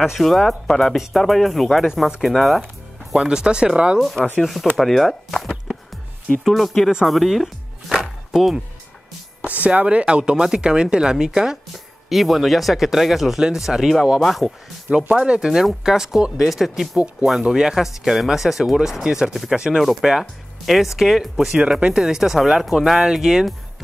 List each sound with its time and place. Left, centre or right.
0.0 s speech: centre
3.2 s speech: centre
4.0 s speech: centre
7.1 s music: centre
9.4 s a sound: right
9.8 s speech: right
12.1 s speech: centre
14.9 s speech: right
15.8 s speech: centre
19.8 s speech: centre